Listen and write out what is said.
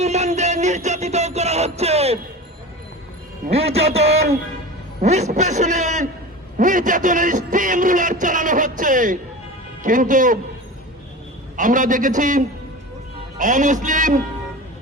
মুসলমানদের নির্যাতিত করা হচ্ছে। নির্যাতন, নিষ্পেষণের, নির্যাতনের স্টিম রুলার চালানো হচ্ছে। কিন্তু আমরা দেখেছি অমুসলিম।